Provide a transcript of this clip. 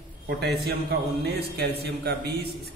Potassium का 19, calcium का 20।